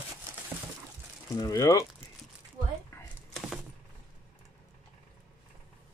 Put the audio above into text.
There we go. What?